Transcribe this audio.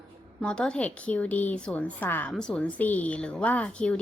Mototech QD 0304 หรือว่า QD